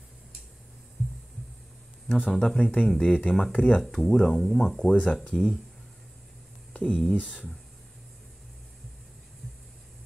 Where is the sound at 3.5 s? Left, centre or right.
Left.